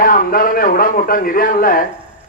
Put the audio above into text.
आमदाराने एवढा मोठा निधी आणलाय.